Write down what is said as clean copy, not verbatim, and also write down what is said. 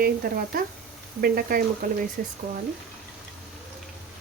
అయిన తర్వాత బెండకాయ ముక్కలు వేసేసుకోవాలి.